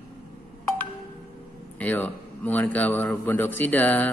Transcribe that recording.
Ayo, mengurangi karbon dioksida,